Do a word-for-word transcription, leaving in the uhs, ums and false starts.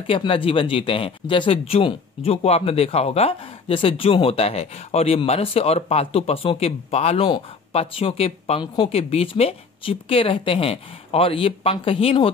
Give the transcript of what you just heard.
के अपना जीवन जीते हैं। जैसे जूं, जूं को आपने देखा होगा, जैसे जूं होता है, और ये मनुष्य और पालतू पशुओं के बालों, पक्षियों के पंखों के बीच में चिपके रहते हैं और ये पंखहीन होते।